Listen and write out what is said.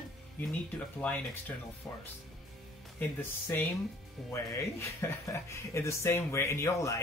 You need to apply an external force. In the same way, in your life.